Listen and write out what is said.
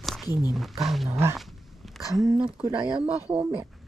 次に向かうのは官ノ倉山方面。